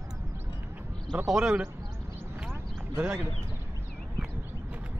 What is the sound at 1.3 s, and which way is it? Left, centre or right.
Speech, centre.